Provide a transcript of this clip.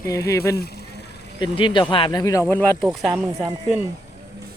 นี่พี่เพิ่นเป็นทีมเจ้าภาพนะพี่น้องเพิ่นว่าตก3 มื้อ3 คืน